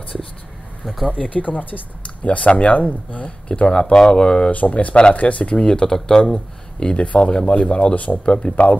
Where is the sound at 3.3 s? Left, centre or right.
Left.